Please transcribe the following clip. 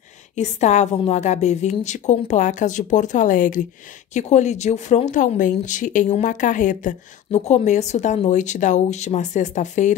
Estavam no HB20 com placas de Porto Alegre, que colidiu frontalmente em uma carreta no começo da noite da última sexta-feira.